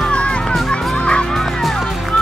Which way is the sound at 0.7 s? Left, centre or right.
Left.